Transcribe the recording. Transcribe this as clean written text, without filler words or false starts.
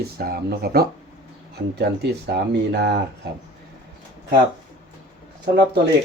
3เนาะครับเนาะ วันจันทร์ที่ 3 มีนาครับ ครับ สำหรับตัวเลข